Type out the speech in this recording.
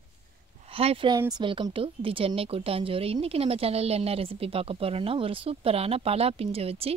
Hi friends, welcome to the Chennai Kootanchoru. இன்றைக்கி நம்ம சேனலில் என்ன ரெசிபி பார்க்க போகிறோன்னா, ஒரு சூப்பரான பலா பிஞ்சை வச்சு